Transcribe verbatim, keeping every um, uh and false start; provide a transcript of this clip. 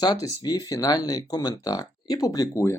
Писати свій фінальний коментар і публікує.